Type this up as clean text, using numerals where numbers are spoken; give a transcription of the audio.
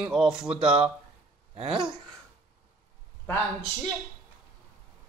Of the bunch.